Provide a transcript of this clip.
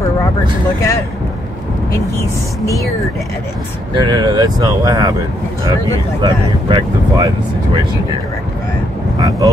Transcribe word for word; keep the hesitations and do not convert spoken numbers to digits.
For Robert to look at, and he sneered at it. No, no, no, that's not what happened. Let It sure looked like me, let that. me rectify the situation here. You need to rectify it. I